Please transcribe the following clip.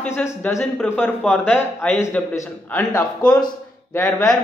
Officers doesn't prefer for the IAS deputation, and of course there were